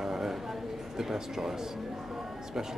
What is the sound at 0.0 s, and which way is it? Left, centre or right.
Music, centre.